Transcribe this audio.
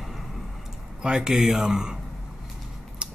Like a